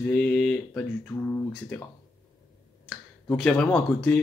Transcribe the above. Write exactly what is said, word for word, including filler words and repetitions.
Vais, pas du tout, et cetera. Donc il y a vraiment un côté.